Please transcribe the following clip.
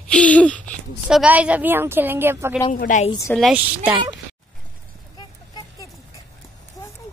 So guys अभी हम खेलेंगे पकड़म पकड़ाई। So let's start.